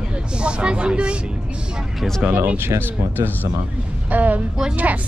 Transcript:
So many seats. Kids got a little chessboard. 这是什么？ Chess.